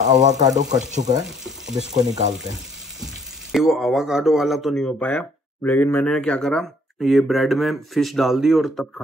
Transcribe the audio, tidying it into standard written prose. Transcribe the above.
Avocado cut चुका है, अब इसको निकालते हैं। वो अवाकाडो वाला तो नहीं हो पाया, लेकिन मैंने क्या करा, ये ब्रेड में फिश डाल दी और तब खा।